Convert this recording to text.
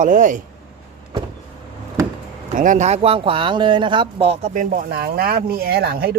เลย ทางด้านท้ายกว้างขวางเลยนะครับ เบาะก็เป็นเบาะหนังนะ มีแอร์หลังให้